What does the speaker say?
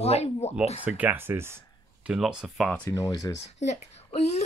Lots of gases, doing lots of farty noises. Look.